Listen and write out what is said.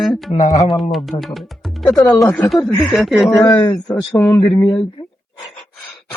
না, আমার লজ্জা করে। এতটা লজ্জা করতেছে কি হয়েছে? ওই তো সমুন্দির মিয়াই।